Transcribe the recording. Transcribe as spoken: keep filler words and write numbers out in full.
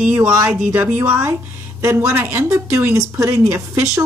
D U I, D W I, then what I end up doing is putting the official